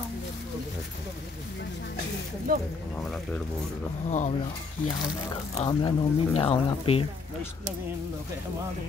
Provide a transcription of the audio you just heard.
आंवला पेड़ बोल रहा। हाँ, आंवला, ये आंवला नवमी में आंवला पेड़।